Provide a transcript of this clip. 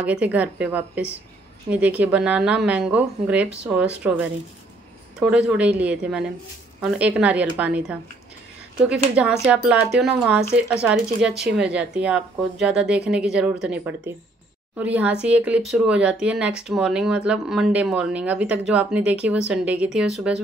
गए थे घर पे वापस। ये देखिए बनाना, मैंगो, ग्रेप्स और स्ट्रॉबेरी थोड़े थोड़े ही लिए थे मैंने, और एक नारियल पानी था, क्योंकि फिर जहाँ से आप लाते हो ना वहाँ से सारी चीज़ें अच्छी मिल जाती हैं आपको, ज़्यादा देखने की ज़रूरत नहीं पड़ती। और यहाँ से ये क्लिप शुरू हो जाती है नेक्स्ट मॉर्निंग, मतलब मंडे मॉर्निंग। अभी तक जो आपने देखी वो संडे की थी, और सुबह।